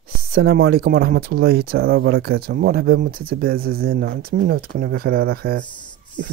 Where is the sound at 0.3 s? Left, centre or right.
Right.